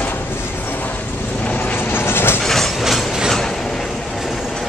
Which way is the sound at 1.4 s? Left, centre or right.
Left.